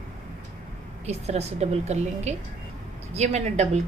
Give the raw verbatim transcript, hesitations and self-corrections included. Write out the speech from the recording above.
इस तरह से डबल कर लेंगे। ये मैंने डबल।